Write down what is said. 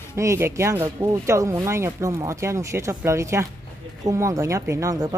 Hnub ib ces kiag nkawd kuj coj wb mus noj ib nyuag pluag mov thiab zoo siab tshaj plaws li thiab. Kuj muaj nkawd nyob pem no nkawd.